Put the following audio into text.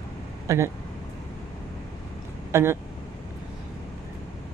Ano.